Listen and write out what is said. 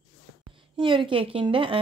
ഈ ഒരു കേക്കിന്റെ